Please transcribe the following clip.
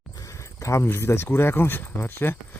Tam już widać górę jakąś, zobaczcie.